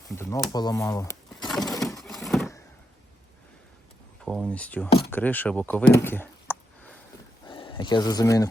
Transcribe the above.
Дно поламало. Повністю криша, боковинки. Як я зрозумів, він.